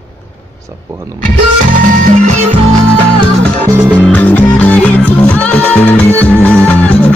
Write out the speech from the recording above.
Essa porra não.